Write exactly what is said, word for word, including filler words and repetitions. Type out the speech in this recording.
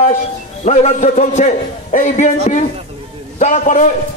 নৈরাজ্য চলছে। এই বিএনপি যারা করে।